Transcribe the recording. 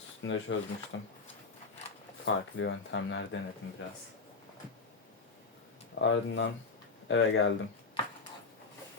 Üstünde çözmüştüm. Farklı yöntemler denedim biraz. Ardından eve geldim.